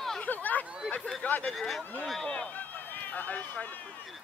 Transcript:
I forgot that you were. I was trying to push you.